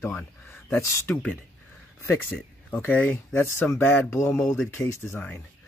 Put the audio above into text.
On. That's stupid. Fix it, okay? That's some bad blow molded case design.